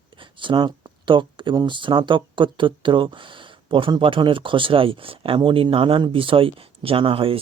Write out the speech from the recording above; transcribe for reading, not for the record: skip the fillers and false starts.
স্নাতক এবং স্নাতকোত্তর পঠন পাঠনের খসড়ায় এমনই নানান বিষয় জানা হয়েছে।